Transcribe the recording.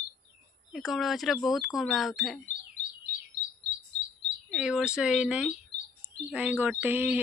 ଏ କମଳା ଗଛରେ ବହୁତ କମଳା ହେଉଥାଏ। ଏଇ ବର୍ଷ ହେଇନାହିଁ କାହିଁ, ଗୋଟେ ହିଁ।